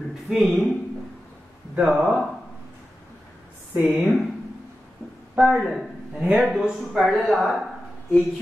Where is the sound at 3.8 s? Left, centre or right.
Centre.